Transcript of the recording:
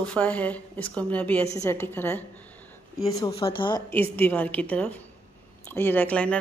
Sofa है, इसको हमने अभी ऐसे सेटिंग करा है। ये सोफ़ा था इस दीवार की तरफ, ये रेक्लाइनर।